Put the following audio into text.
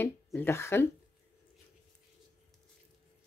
من الداخل.